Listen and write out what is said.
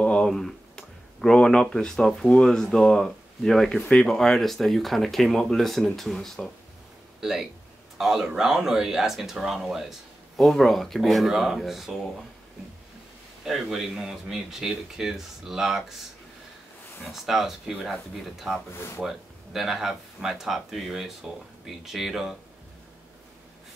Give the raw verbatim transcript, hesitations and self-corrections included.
Um, growing up and stuff, who was the your like your favorite artist that you kind of came up listening to and stuff? Like all around, or are you asking Toronto wise? Overall, it could be Overall, anybody. Yeah. So everybody knows me, Jadakiss, Lox, you know, Styles P would have to be the top of it, but then I have my top three, right? So it'd be Jada,